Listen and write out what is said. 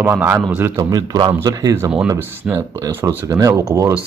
طبعا عن وزير التموين الدكتور علي مصيلحي زي ما قلنا باستثناء اسر السجناء وكبار.